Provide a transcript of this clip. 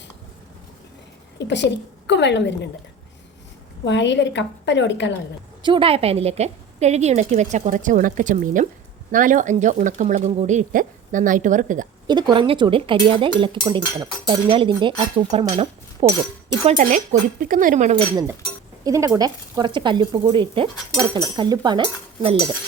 ഇപ്പം ശരിക്കും വെള്ളം വരുന്നുണ്ട്. വായിലൊരു കപ്പലോടിക്കാനുള്ള വെള്ളം. ചൂടായ പാനിലേക്ക് കഴുകി ഉണക്കി വെച്ച കുറച്ച് ഉണക്ക ചെമ്മീനും നാലോ അഞ്ചോ ഉണക്കമുളകും കൂടി ഇട്ട് നന്നായിട്ട് വറുക്കുക. ഇത് കുറഞ്ഞ ചൂടിൽ കരിയാതെ ഇളക്കിക്കൊണ്ടിരിക്കണം. കരിഞ്ഞാൽ ഇതിന്റെ ആ സൂപ്പർ മണം പോകും. ഇപ്പോൾ തന്നെ കൊതിപ്പിക്കുന്ന ഒരു മണം വരുന്നുണ്ട്. ഇതിന്റെ കൂടെ കുറച്ച് കല്ലുപ്പ് കൂടി ഇട്ട് വറുക്കണം. കല്ലുപ്പാണ് നല്ലത്.